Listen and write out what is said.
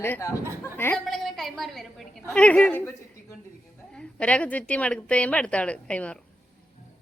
നമ്മളിങ്ങനെ കൈമാറി വരും, പേടിക്കണ്ട. ഒരാൾക്ക് ചുറ്റി മടുത്ത് കഴിയുമ്പോ അടുത്ത ആള് കൈമാറും.